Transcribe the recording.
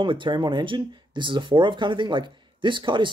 With Terriermon engine, this is a 4-of kind of thing. Like, this card is